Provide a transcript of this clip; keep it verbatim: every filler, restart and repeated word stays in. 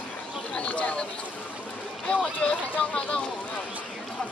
那你竟然认不出？因为我觉得很像他，但我没有。